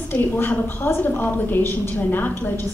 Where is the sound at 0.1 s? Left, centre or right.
Left.